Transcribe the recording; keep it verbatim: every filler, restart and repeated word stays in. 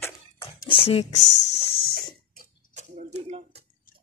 Six.